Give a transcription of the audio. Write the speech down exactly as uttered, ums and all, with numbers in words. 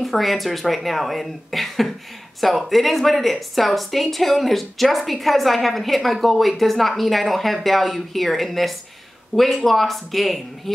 For answers right now, and so it is what it is. So stay tuned. There's just because I haven't hit my goal weight does not mean I don't have value here in this weight loss game.